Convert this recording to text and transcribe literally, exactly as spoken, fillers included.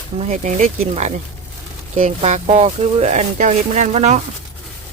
มาเฮ็ดหยังได้กินบาดนี่ แกงปลาคอคืออันเจ้าเฮ็ดมื้อนั้นบ่เนาะ